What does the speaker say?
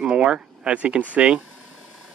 More, as you can see.